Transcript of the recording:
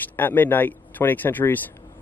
At midnight, 20th Century's.